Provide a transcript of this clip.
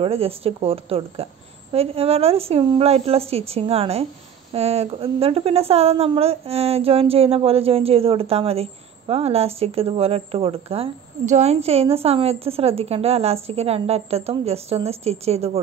Just കോർത്ത് കൊടുക്കുക. വളരെ സിമ്പിളായിട്ടുള്ള സ്റ്റിച്ചിങ് ആണ്. എന്നിട്ട് പിന്നെ സാധാ നമ്മൾ ജോയിൻ ചെയ്യുന്ന പോലെ ജോയിൻ ചെയ്ത് കൊടുത്താൽ മതി. അപ്പോൾ അലാസ്റ്റിക് ഇതുപോലെ ഇട്ട് കൊടുക്കുക. ജോയിൻ ചെയ്യുന്ന സമയത്ത് ശ്രദ്ധിക്കേണ്ടത് അലാസ്റ്റിക് രണ്ടറ്റത്തും ജസ്റ്റ് ഒന്ന് സ്റ്റിച്ച് ചെയ്ത് കൊടുക്കുക.